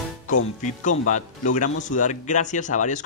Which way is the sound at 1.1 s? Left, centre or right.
Centre.